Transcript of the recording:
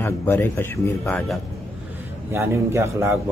अकबर कश्मीर कहा जाता है, यानी उनके अखलाक।